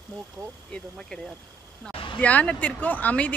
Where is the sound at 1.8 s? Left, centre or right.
Centre.